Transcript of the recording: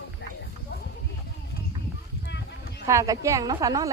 ค่ะก็แจ้งเนาะค่ะเนาะ